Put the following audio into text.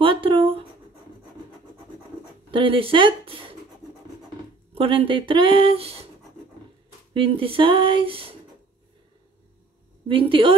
4, 37, 43, 26, 28.